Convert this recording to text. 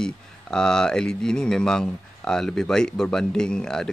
LED ni memang lebih baik berbanding.